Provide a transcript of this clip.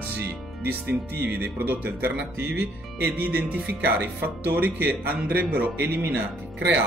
Distintivi dei prodotti alternativi e di identificare i fattori che andrebbero eliminati, creati.